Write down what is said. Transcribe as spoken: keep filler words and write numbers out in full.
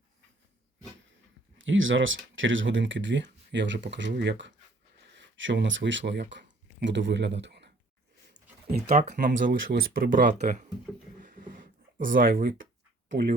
І зараз через годинки-дві я вже покажу, як, що у нас вийшло, як буде виглядати вона. І так, нам залишилось прибрати зайвий полі.